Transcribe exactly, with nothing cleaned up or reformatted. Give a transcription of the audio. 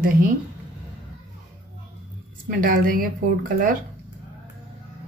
दही। इसमें डाल देंगे फूड कलर।